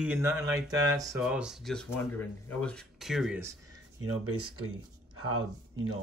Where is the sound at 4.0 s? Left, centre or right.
Right.